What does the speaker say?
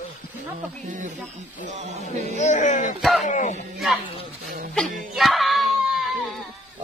Ngapaki?